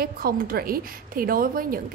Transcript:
Không rỉ. Thì đối với những